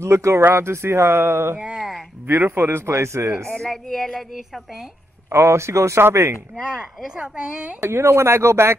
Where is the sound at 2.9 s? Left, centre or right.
Right.